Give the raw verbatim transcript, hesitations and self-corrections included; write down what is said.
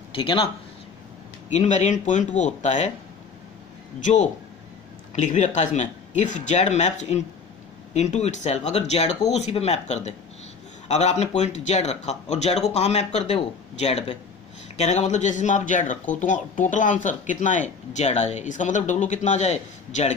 ठीक है ना। इनवेरिएंट पॉइंट वो होता है जो लिख भी रखा है इसमें, if Z maps in into itself, अगर जेड को उसी पे मैप कर दे, अगर आपने पॉइंट जेड रखा और जेड को कहाँ मैप कर दे, वो जेड पे, कहने का मतलब जैसे इसमें आप जेड रखो तो टोटल आंसर कितना है, जेड आ जाए, इसका मतलब डब्ल्यू कितना आ जाए, जेड।